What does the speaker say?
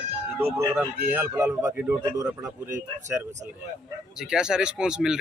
ये दो प्रोग्राम किए हैं हाल फिलहाल में, बाकी door to door अपना पूरे शहर में चल रहा है। जी, कैसा रिस्पॉन्स मिल?